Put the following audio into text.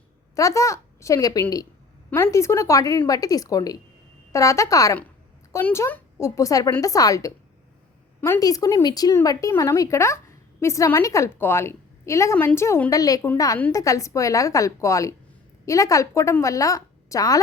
తర్వాత శనగపిండి మనం తీసుకున్న క్వాంటిటీని బట్టి తీసుకోండి. తర్వాత కారం, కొంచెం ఉప్పు, సరిపడినంత సాల్ట్. మనం తీసుకునే మిర్చీలను బట్టి మనం ఇక్కడ మిశ్రమాన్ని కలుపుకోవాలి. ఇలాగ మంచిగా ఉండలు లేకుండా అంతా కలిసిపోయేలాగా కలుపుకోవాలి. ఇలా కలుపుకోవటం వల్ల చాలా